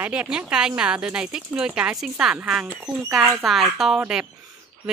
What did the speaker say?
Đẹp nhé, các anh mà đợt này thích nuôi cái sinh sản, hàng khung cao dài to đẹp.